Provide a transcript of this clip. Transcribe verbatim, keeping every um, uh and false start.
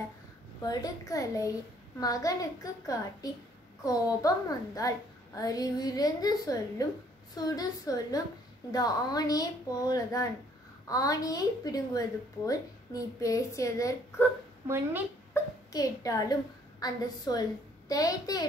வடுக்களை மகனுக்கு காட்டி கோபம் வந்தால் அறிவிலிருந்து சொல்லும் சுடு சொல்லும் இந்த ஆணியை போலதான். ஆணியை பிடுங்குவது போல் நீ பேசியதற்கு மன்னிப்பு கேட்டாலும் அந்த சொல் தேய்த்து.